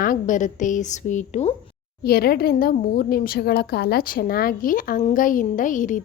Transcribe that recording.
ಬರುತ್ತೆ ಈ ಸ್ವೀಟು. 2ರಿಂದ 3 ನಿಮಿಷಗಳ ಕಾಲ ಚೆನ್ನಾಗಿ ಅಂಗೈಯಿಂದ ಈ ರೀತಿ.